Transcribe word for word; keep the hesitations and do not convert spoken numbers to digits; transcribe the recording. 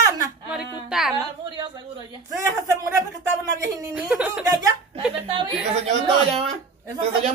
Maricutana. Ah, murió seguro ya. Sí, esa se murió porque estaba una viejininga ya. ¿Y te soñó estaba ya, mamá? ¿Te soñó?